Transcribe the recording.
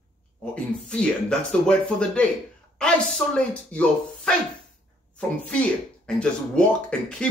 or in fear. And that's the word for the day. Isolate your faith from fear and just walk and keep.